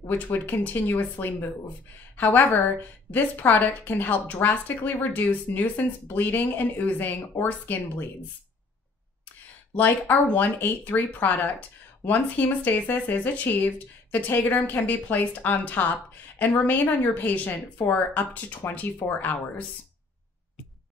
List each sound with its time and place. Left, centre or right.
0.1 s a woman's voice: left
9.8 s a woman's voice: left